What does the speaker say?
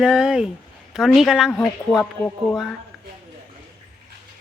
เลย ตอนนี้กำลัง6 ขวบกว่าๆ